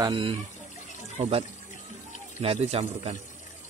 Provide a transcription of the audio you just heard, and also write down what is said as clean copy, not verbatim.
Obat. Nah, itu campurkan.